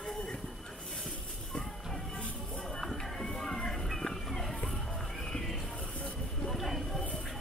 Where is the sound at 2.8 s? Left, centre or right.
Centre.